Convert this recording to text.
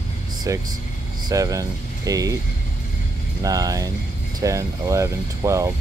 6, 7, 8, 9, 10, 11, 12.